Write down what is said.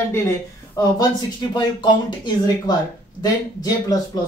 Delay 165 count is required, then j plus plus.